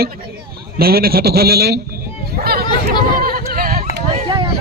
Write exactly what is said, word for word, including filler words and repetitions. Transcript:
नवीन खातं खोललेलं आहे.